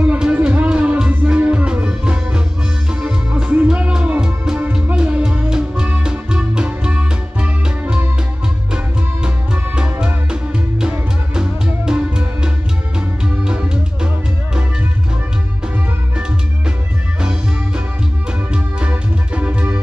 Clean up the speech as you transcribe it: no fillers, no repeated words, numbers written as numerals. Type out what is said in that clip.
La que es de Jala, sí señor. Así mero. Ay, ay, ay.